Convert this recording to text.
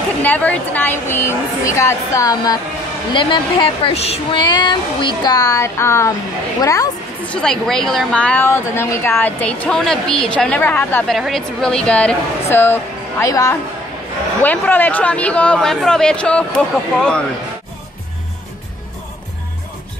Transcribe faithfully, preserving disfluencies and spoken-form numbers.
Could never deny wings. We got some lemon pepper shrimp. We got, um, what else? This is just like regular mild. And then we got Daytona Beach. I've never had that, but I heard it's really good. So, ahí va. Buen provecho, amigo. Buen provecho.